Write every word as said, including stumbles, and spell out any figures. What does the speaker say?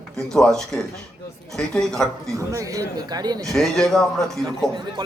কিন্তু আজকে সেইটাই ঘাটতি হচ্ছে। সেই জায়গা আমরা কিরকম।